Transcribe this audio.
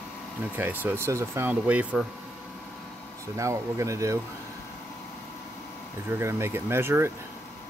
Okay, so it says I found a wafer. So now what we're going to do is we're going to make it measure it.